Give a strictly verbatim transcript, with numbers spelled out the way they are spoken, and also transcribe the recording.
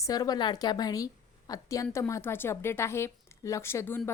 सर्व लाडक्या बहिणी, अत्यंत महत्त्वाचे अपडेट आहे, लक्ष देऊन.